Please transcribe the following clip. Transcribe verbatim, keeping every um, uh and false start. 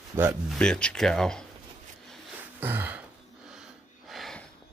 That bitch cow.